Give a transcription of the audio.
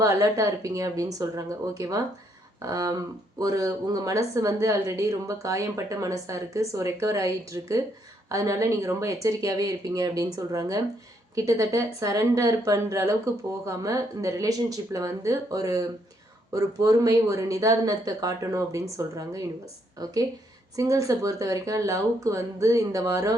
அலர்ட்டாக இருப்பீங்க அப்படின்னு சொல்கிறாங்க. ஓகேவா? உங்கள் மனசு வந்து ஆல்ரெடி ரொம்ப காயம்பட்ட மனசாக இருக்குது. ஸோ ரெக்கவர் ஆகிட்டுருக்கு. அதனால நீங்கள் ரொம்ப எச்சரிக்கையாகவே இருப்பீங்க அப்படின்னு சொல்கிறாங்க. கிட்டத்தட்ட சரண்டர் பண்ணுற அளவுக்கு போகாமல் இந்த ரிலேஷன்ஷிப்பில் வந்து ஒரு ஒரு பொறுமை, ஒரு நிதானத்தை காட்டணும் அப்படின்னு சொல்கிறாங்க யூனிவர்ஸ். ஓகே, சிங்கிள்ஸை பொறுத்த வரைக்கும் லவ்க்கு வந்து இந்த வாரம்.